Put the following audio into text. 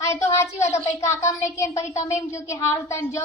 હા, એ તો સાચી વાત હે. પછી કાકામને કે ને પછી તમે એમ કહો કે હારું તાન.